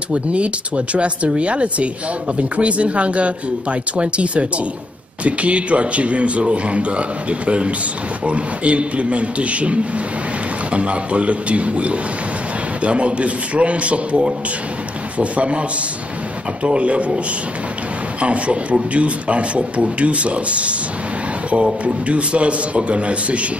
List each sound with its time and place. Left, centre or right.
0.1 s a man's voice: right
16.6 s a man's voice: right
18.2 s speech: right
21.8 s speech: right